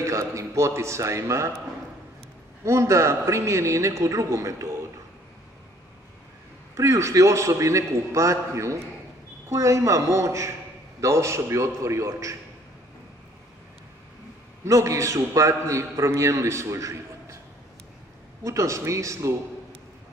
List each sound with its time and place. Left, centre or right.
0.0 s a man's voice: right
2.6 s a man's voice: right
6.8 s a man's voice: right
14.6 s a man's voice: right
18.4 s a man's voice: right